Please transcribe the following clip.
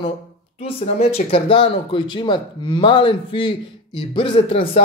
Tu se nameće Cardano koji će imat malen fee i brze transakcije.